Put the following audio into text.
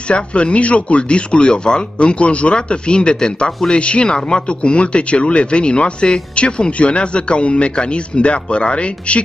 Se află în mijlocul discului oval, înconjurată fiind de tentacule și înarmată cu multe celule veninoase ce funcționează ca un mecanism de apărare și